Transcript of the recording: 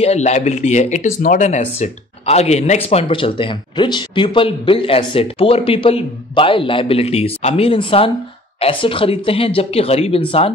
Liability है, it is not an asset. आगे next point पर चलते हैं। Rich people build asset, poor people buy liabilities. अमीर इंसान एसेट खरीदते हैं जबकि गरीब इंसान।